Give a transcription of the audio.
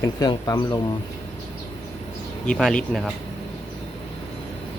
เป็นเครื่องปั๊มลม 25 ลิตรนะครับ